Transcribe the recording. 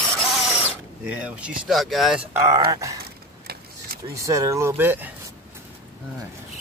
Yeah, well, she's stuck, guys. All right. Just reset her a little bit. All right.